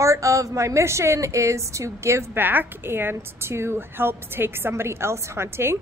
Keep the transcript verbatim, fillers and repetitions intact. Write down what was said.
Part of my mission is to give back and to help take somebody else hunting.